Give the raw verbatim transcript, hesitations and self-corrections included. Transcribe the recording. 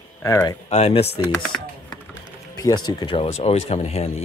All right, I missed these. P S two controllers always come in handy.